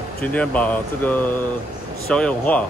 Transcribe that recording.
今天把这个萧艳化。